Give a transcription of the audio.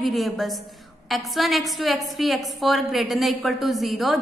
Variables x1, x2, x3, x4 greater than or equal to 0.